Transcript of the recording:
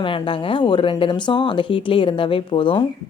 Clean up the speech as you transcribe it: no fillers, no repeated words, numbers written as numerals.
வேண்டாங்க. ஒரு 2 நிமிஷம் அந்த ஹீட்லேயே இருந்தாவே போதும்.